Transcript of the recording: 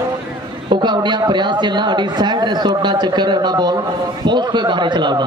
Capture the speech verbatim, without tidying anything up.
ओका उनिया प्रयास चलना अड़ी साइड रे शॉट ना चक्कर रे ओना बॉल पोस्ट पे बाहर चलावना।